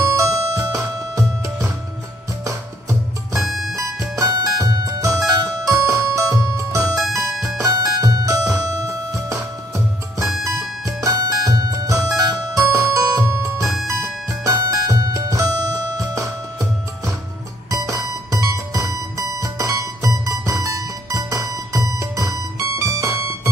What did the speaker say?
(no speech)